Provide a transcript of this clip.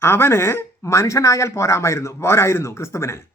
അവന് മനുഷ്യനായാൽ പോരായിരുന്നു ക്രിസ്തുവിന്.